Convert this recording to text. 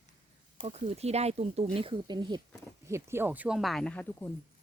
ก็คือที่ได้ตุมๆนี่คือเป็นเห็ดที่ออกช่วงบ่ายนะคะ ทุกคน